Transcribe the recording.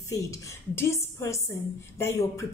Faith, this person that you're